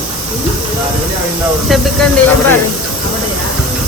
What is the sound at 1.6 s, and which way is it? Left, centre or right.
Speech, centre.